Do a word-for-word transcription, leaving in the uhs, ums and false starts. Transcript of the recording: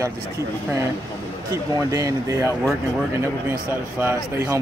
Gotta just keep preparing, keep going day in and day out, working, working, never being satisfied, stay humble.